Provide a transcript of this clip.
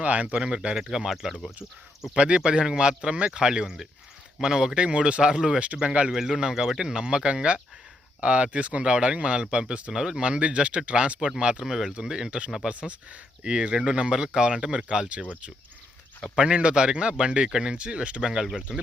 ఆయనతోనే మీరు డైరెక్ట్గా మాట్లాడుకోవచ్చు. 10-15 మాత్రమే ఖాళీ ఉంది. మనం 1-3 సార్లు వెస్ట్ బెంగాల్ వెళ్ళున్నాం కాబట్టి నమ్మకంగా తీసుకుని రావడానికి మనల్ని పంపిస్తున్నారు. మనది జస్ట్ ట్రాన్స్పోర్ట్ మాత్రమే వెళ్తుంది. ఇంట్రెస్ట్ ఉన్న పర్సన్స్ ఈ రెండు నెంబర్లకు కావాలంటే మీరు కాల్ చేయవచ్చు. 12వ తారీఖున బండి ఇక్కడి నుంచి వెస్ట్ బెంగాల్ వెళ్తుంది.